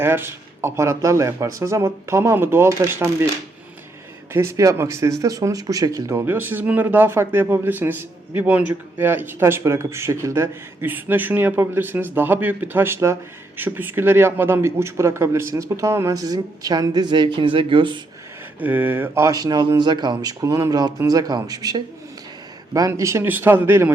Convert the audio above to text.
Eğer aparatlarla yaparsınız ama tamamı doğal taştan bir tespih yapmak istediğinizde sonuç bu şekilde oluyor. Siz bunları daha farklı yapabilirsiniz. Bir boncuk veya iki taş bırakıp şu şekilde üstüne şunu yapabilirsiniz. Daha büyük bir taşla şu püskülleri yapmadan bir uç bırakabilirsiniz. Bu tamamen sizin kendi zevkinize, göz aşinalığınıza kalmış, kullanım rahatlığınıza kalmış bir şey. Ben işin üstadı değilim.